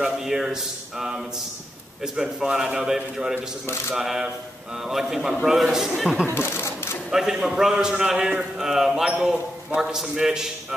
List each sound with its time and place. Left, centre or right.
0.0 s a man's voice: centre
6.2 s a sound: left
7.1 s a man's voice: centre